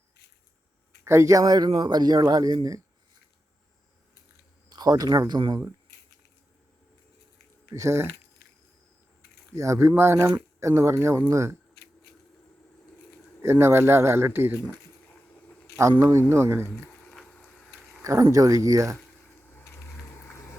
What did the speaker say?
കഴിക്കാമായിരുന്നു, പരിചയമുള്ള ആൾ തന്നെ ഹോട്ടൽ നടത്തുന്നത്. പക്ഷേ ഈ അഭിമാനം എന്ന് പറഞ്ഞ ഒന്ന് എന്നെ വല്ലാതെ അലട്ടിയിരുന്നു. അന്നും ഇന്നും അങ്ങനെ തന്നെ. കടം ചോദിക്കുക.